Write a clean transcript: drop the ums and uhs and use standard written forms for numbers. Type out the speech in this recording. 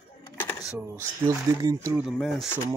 So still digging through the mess.